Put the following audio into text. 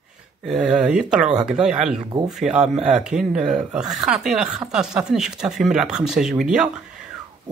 يطلعوا هكذا يعلقوا في أماكن خطيرة، خاصة شفتها في ملعب 5 جويلية.